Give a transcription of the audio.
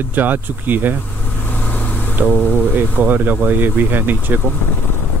जा चुकी है। तो एक और जगह ये भी है नीचे को।